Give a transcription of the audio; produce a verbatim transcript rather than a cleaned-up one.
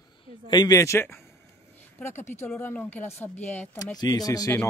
Esatto. E invece... Però capito, loro hanno anche la sabbietta. Metti che devono Sì, sì, sì, no.